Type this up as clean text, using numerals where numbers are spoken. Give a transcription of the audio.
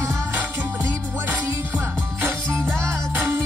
Can't believe what she cried, 'cause she lied to me.